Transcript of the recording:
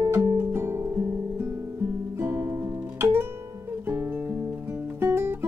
(no speech)